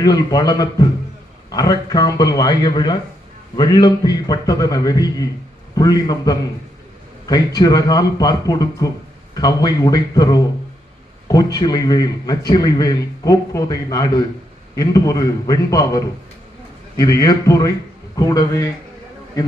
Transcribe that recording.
பழனத்து அறக்காம்பல் வாய விழ வெள்ளம் தீ பட்டதன வெறியி புள்ளினம்தன் கைச்சிறகால் பார்ப்பொடுக்கும் கவ்வை உடைத்தரோ கோச்சிலை வேல் நச்சிலை வேல் கோக்கோதை நாடு என்று ஒரு வெண்பா வரும். இது ஏற்புரை. கூடவே.